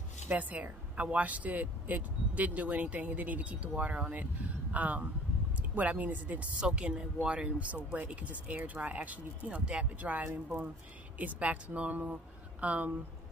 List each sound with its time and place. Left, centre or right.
0.3 s speech: right
6.6 s speech: centre
9.7 s speech: centre
11.1 s speech: right